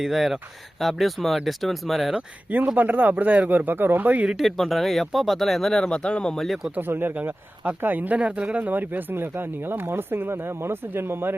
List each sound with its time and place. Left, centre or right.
0.0 s speech: centre
2.5 s speech: right
3.5 s speech: right
4.4 s speech: centre
6.7 s speech: right